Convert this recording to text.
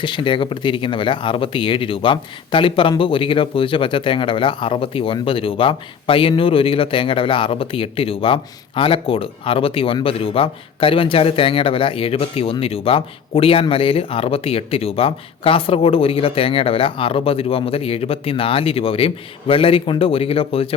രേഖപ്പെടുത്തിയിരിക്കുന്ന വില 67 രൂപ. തളിപ്പറമ്പ് 1 കിലോ പൊതിച്ച പച്ചത്തേങ്ങയുടെ വില 69 രൂപ. പയ്യന്നൂർ 1 കിലോ തേങ്ങയുടെ വില 68 രൂപ. ആലക്കോട് 69 രൂപ. കരുവഞ്ചാൽ തേങ്ങയുടെ വില 71 രൂപ. കുടിയാൻമലയിൽ 68 രൂപ. കാസർഗോഡ് 1 കിലോ തേങ്ങയുടെ വില 60 രൂപ മുതൽ 74 രൂപ വരെയും. വെള്ളരിക്കുണ്ട് 1 കിലോ പൊതിച്ച